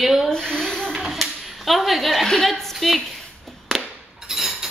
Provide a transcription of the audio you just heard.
Oh my God, I cannot speak.